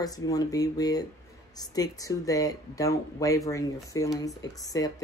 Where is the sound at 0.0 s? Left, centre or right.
Centre.